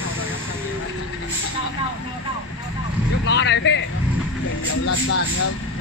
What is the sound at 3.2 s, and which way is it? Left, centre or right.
Vehicle, left.